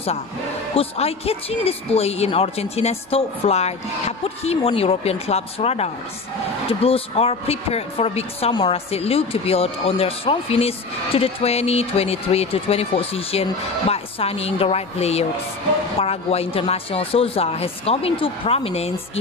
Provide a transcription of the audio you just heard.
Whose eye-catching display in Argentina's top flight have put him on European clubs' radars. The Blues are prepared for a big summer as they look to build on their strong finish to the 2023-24 season by signing the right players. Paraguay international Sosa has come into prominence.